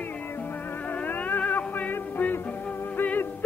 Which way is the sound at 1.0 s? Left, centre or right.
Left.